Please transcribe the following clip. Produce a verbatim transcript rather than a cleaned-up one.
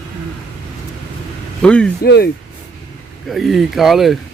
Y. ஏய். கை காலு.